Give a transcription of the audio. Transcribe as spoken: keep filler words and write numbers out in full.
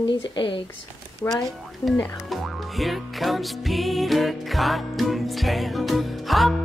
These eggs right now. Here comes Peter Cottontail. Hop.